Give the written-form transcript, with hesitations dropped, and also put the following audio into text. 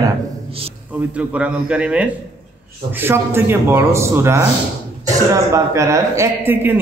পবিত্র কোরআনুল কারীমের সব থেকে বড় সূরা, সূরা বাকারার 1 থেকে।